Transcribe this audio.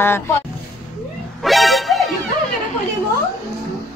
Ito, mo?